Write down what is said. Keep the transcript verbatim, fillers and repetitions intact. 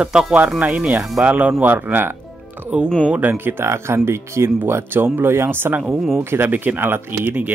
Stok warna ini ya, balon warna ungu, dan kita akan bikin buat jomblo yang senang ungu, kita bikin alat ini guys.